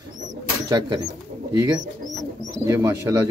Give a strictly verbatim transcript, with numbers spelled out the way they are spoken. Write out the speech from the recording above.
Check करें, ठीक है। ये माशाल्लाह।